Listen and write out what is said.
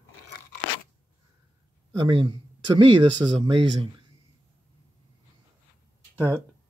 I mean, to me, this is amazing that